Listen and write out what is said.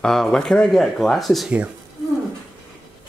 Where can I get glasses here?